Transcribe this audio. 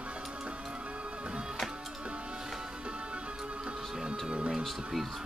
Just going to arrange the pieces.